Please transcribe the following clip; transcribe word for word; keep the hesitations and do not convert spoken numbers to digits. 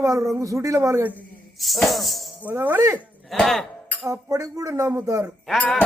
వాళ్ళు రంగు సూటీల వాళ్ళు కట్టి పోదామని అప్పటికి కూడా నమ్ముతారు.